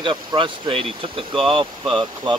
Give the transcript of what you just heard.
Got frustrated. He took the golf club.